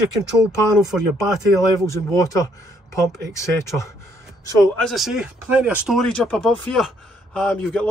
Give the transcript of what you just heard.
Your control panel for your battery levels and water pump, etc. So as I say, plenty of storage up above here. You've got